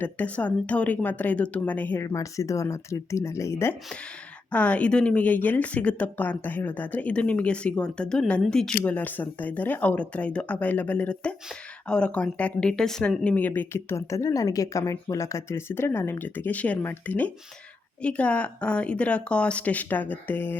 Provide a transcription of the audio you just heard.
ಇರುತ್ತೆ. ಸೊ ಅಂಥವ್ರಿಗೆ ಮಾತ್ರ ಇದು ತುಂಬಾ ಹೇಳಿ ಮಾಡಿಸಿದ್ದು ಅನ್ನೋ ರೀತಿಯಲ್ಲೇ ಇದೆ. ಇದು ನಿಮಗೆ ಎಲ್ಲಿ ಸಿಗುತ್ತಪ್ಪ ಅಂತ ಹೇಳೋದಾದರೆ, ಇದು ನಿಮಗೆ ಸಿಗುವಂಥದ್ದು ನಂದಿ ಜ್ಯುವೆಲರ್ಸ್ ಅಂತ ಇದ್ದಾರೆ, ಅವ್ರ ಹತ್ರ ಇದು ಅವೈಲಬಲ್ ಇರುತ್ತೆ. ಅವರ ಕಾಂಟ್ಯಾಕ್ಟ್ ಡೀಟೇಲ್ಸ್ ನಿಮಗೆ ಬೇಕಿತ್ತು ಅಂತಂದರೆ ನನಗೆ ಕಮೆಂಟ್ ಮೂಲಕ ತಿಳಿಸಿದರೆ ನಾನು ನಿಮ್ಮ ಜೊತೆಗೆ ಶೇರ್ ಮಾಡ್ತೀನಿ. ಈಗ ಇದರ ಕಾಸ್ಟ್ ಎಷ್ಟಾಗುತ್ತೆ?